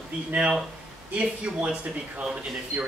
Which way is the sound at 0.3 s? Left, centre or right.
Right.